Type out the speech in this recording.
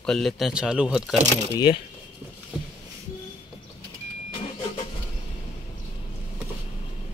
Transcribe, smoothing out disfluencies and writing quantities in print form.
कर लेते हैं चालू, बहुत गर्म हो रही है।